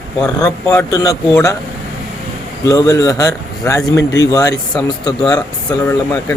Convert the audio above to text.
పొరపాటున కూడా గ్లోబల్ విహార్ రాజమండ్రి వారి సంస్థ ద్వారా అస్సలు వెళ్ళమాకండి.